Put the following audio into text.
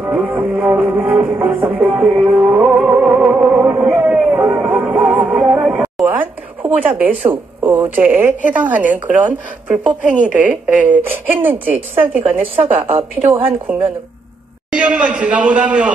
또한 후보자 매수죄에 해당하는 그런 불법 행위를 했는지 수사기관의 수사가 필요한 국면으로. 1년만 지나고 나면.